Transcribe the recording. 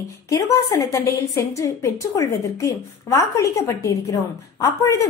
கிருபாசன தண்டையில் சென்று பெற்றுக்கொள்வதற்கு வாக்களிக்கப்பட்டிருக்கிறோம். அப்பொழுது